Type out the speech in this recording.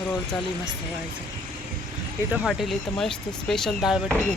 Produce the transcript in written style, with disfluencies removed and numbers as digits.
Road चालू आहे मस्त जायचं. इथं हॉटेल, इथं मस्त स्पेशल डाळबट्टी.